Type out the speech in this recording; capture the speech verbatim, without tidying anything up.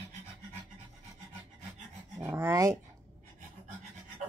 Đấy.